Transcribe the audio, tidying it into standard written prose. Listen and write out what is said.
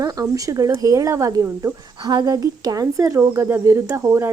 ಅಂಶಗಳು ಹೇರಳವಾಗಿ ಉಂಟು. ಹಾಗಾಗಿ ಕ್ಯಾನ್ಸರ್ ರೋಗದ ವಿರುದ್ಧ ಹೋರಾಡ.